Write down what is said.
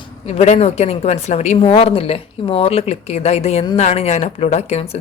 ഇവിടെ നോക്കിയാൽ നിങ്ങൾക്ക് മനസ്സിലാവും. ഈ മോർന്നില്ലേ, ഈ മോറിൽ ക്ലിക്ക് ചെയ്താൽ ഇത് എന്നാണ് ഞാൻ അപ്ലോഡ് ആക്കിയത് മനസ്സിലാവും.